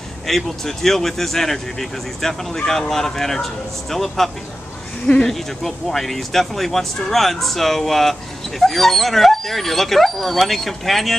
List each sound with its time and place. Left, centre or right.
0.3 s speech: centre
5.0 s speech: centre
5.6 s speech: centre